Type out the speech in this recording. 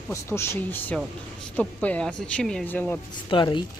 По 160. Стопе, а зачем я взяла старий?